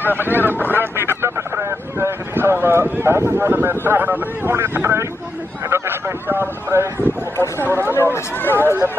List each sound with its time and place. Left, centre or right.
0.1 s speech: right
7.9 s speech: left
8.5 s speech: right